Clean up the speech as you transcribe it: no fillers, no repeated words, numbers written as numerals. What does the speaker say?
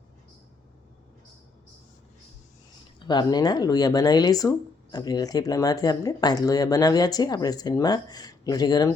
હવે આપણે એના લોયા બનાવી લઈશું. આપણે થેપલામાંથી આપણે 5 લોયા બનાવ્યા છે. આપણે સાઈડમાં લોટી ગરમ.